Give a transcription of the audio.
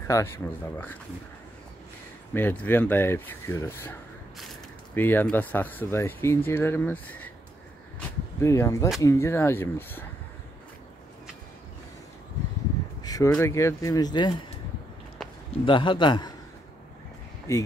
Karşımızda bakın. Merdiven dayayıp çıkıyoruz. Bir yanda saksıda eski incirlerimiz, bir yanda incir ağacımız. Şöyle geldiğimizde daha da